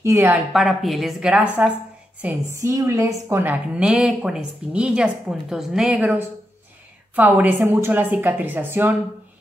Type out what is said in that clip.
Ideal para pieles grasas, sensibles, con acné, con espinillas, puntos negros. Favorece mucho la cicatrización.